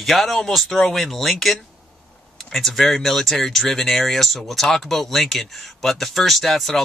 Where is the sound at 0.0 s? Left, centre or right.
Centre.